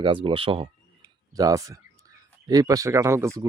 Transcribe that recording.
গাছগুলো সহ যা আছে। এই পাশের কাঁঠাল গাছগুলো।